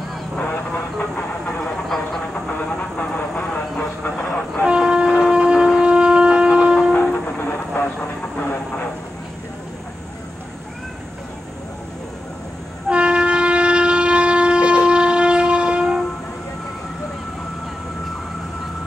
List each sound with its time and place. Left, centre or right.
0.9 s train: centre
3.0 s vehicle: centre
4.6 s shofar: centre
6.9 s train: left
8.4 s vehicle: left
12.8 s train: centre